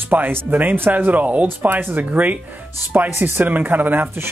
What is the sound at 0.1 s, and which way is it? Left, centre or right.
Speech, right.